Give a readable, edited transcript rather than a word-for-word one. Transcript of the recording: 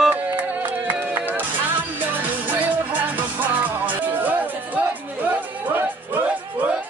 I know we'll have a ball.